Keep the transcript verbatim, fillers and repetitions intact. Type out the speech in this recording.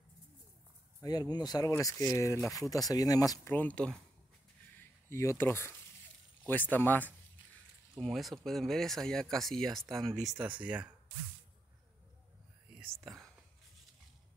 Hay algunos árboles que la fruta se viene más pronto y otros cuesta más. Como eso pueden ver, esas ya casi ya están listas ya. Ahí está.